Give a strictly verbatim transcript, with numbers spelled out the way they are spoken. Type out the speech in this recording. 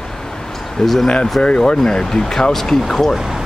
Isn't that very ordinary? Bukowski Court.